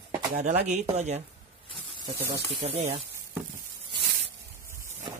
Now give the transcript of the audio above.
Nggak ada lagi, itu aja. Kita coba speakernya ya.